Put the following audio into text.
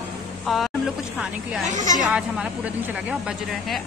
और हम लोग कुछ खाने के लिए आए हैं क्योंकि आज हमारा पूरा दिन चला गया और बज रहे हैं।